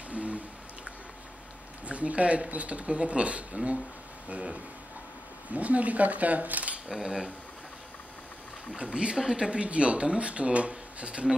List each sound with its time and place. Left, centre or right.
0.1 s a sound: right
1.9 s speech: right
5.5 s speech: right
6.9 s speech: centre
8.7 s speech: right